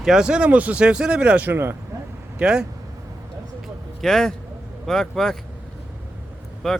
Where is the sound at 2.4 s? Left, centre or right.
Centre.